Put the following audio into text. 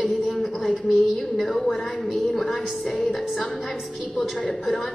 Anything like me, you know what I mean when I say that sometimes people try to put on